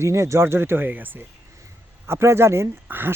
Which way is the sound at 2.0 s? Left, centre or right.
Right.